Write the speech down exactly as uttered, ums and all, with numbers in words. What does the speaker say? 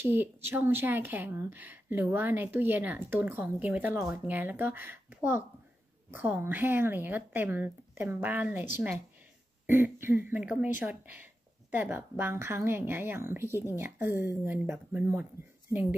ที่ช่องแช่แข็ง หรือว่าในตู้เย็นอะตุนของกินไว้ตลอดไง แล้วก็พวก ของแห้งอะไรเงี้ยก็เต็มเต็มบ้านเลยใช่ไหม มันก็ไม่ช็อต แต่แบบบางครั้งอย่างเงี้ย อย่างพี่คิดอย่างเงี้ย เออเงินแบบมันหมดหนึ่ง